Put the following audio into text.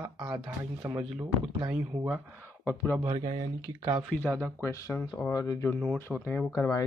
आधा ही समझ लो उतना ही हुआ और पूरा भर गया, यानी कि काफ़ी ज़्यादा क्वेश्चंस और जो नोट्स होते हैं वो करवाए।